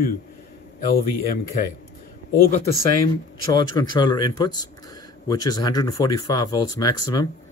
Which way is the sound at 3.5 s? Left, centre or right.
Centre.